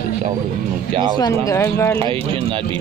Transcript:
This one, garlic. Cajun, that'd be.